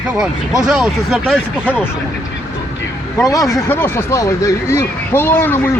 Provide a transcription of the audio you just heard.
Афганців. Пожалуйста, звертайся по-хорошому. Про вас вже хороша слава йде і в Полонному, і в